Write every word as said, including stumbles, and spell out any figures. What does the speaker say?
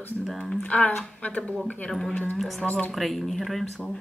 Да. А, это блок не работает. М, Слава Україні, героям слава.